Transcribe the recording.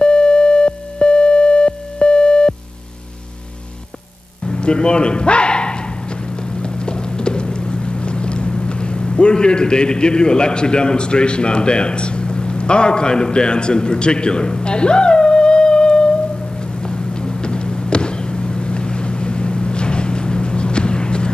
Good morning. Hey! We're here today to give you a lecture demonstration on dance. Our kind of dance in particular. Hello!